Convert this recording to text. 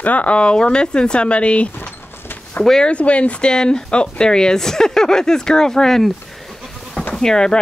Uh-oh, we're missing somebody. Where's Winston? Oh, there he is with his girlfriend. Here, I brought